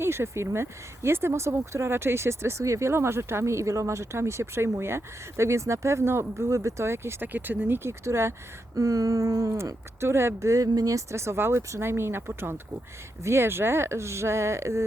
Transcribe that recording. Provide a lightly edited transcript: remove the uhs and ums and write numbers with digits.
Firmy. Jestem osobą, która raczej się stresuje wieloma rzeczami i wieloma rzeczami się przejmuje, tak więc na pewno byłyby to jakieś takie czynniki, które by mnie stresowały, przynajmniej na początku. Wierzę, że